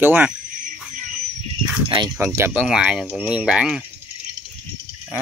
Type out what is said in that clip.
Chú ha. Đây phần chụp ở ngoài này còn nguyên bản.